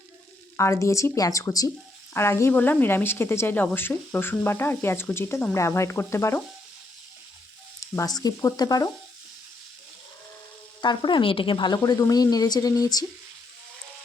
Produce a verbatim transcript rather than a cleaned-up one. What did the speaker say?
আর দিয়েছি পেঁয়াজ কুচি। আর আগেই বললাম, নিরামিষ খেতে চাইলে অবশ্যই রসুন বাটা আর পেঁয়াজ কুচিটা তোমরা অ্যাভয়েড করতে পারো বা স্কিপ করতে পারো। তারপরে আমি এটাকে ভালো করে দু মিনিট নেড়ে চেড়ে নিয়েছি।